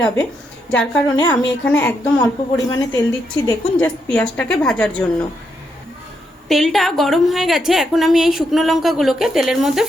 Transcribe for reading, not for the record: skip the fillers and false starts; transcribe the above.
যাবে, যার কারণে আমি এখানে একদম অল্প পরিমাণে তেল দিচ্ছি। দেখুন, জাস্ট পেঁয়াজটাকে ভাজার জন্য। তেলটা গরম হয়ে গেছে। এখন আমি এই শুকনো লঙ্কাগুলোকে তেলের মধ্যে